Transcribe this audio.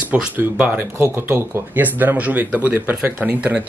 Ispoštuju barem koliko toliko. Jeste da ne može uvijek da bude perfektan internet.